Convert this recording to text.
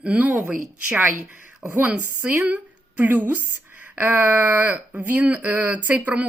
Новий чай Гонсин Плюс. Цей